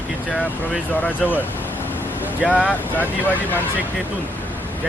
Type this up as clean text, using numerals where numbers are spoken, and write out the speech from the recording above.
च्या प्रवेशद्वाराजवळ ज्या जातीवादी मानसिकतेतून ज्या